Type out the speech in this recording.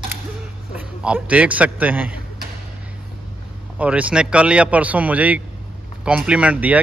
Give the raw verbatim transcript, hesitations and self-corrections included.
आप देख सकते हैं। और इसने कल या परसों मुझे ही कॉम्प्लीमेंट दिया।